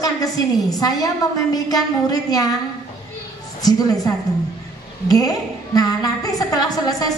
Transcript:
Ke sini, saya memimpikan murid yang ditulis satu. G. Nah, nanti setelah selesai.